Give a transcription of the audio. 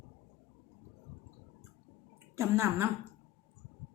จำน้ำน้ำ